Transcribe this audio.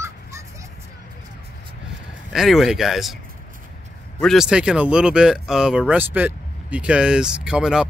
Anyway, guys, we're just taking a little bit of a respite because coming up